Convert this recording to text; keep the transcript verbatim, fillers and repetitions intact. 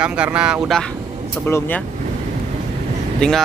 Karena udah sebelumnya. Tinggal.